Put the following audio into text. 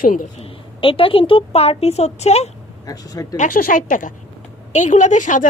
সুন্দর। এটা কিন্তু পার পিস হচ্ছে 160 টাকা। 160 টাকা। এইগুলাতে সাজা।